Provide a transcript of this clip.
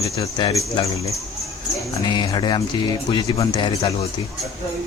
पूजेच्या तयारीत लागलेले आणि हडे आमची पूजेची पण तयारी चालू होती.